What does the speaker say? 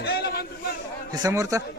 हे समोरचा?